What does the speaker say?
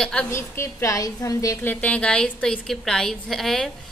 अब इसकी प्राइस हम देख लेते हैं गाइस। तो इसकी प्राइस है